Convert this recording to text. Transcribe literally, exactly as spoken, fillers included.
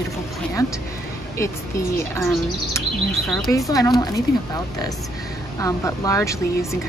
Beautiful plant. It's the um, new fir basil. I don't know anything about this, um, but large leaves and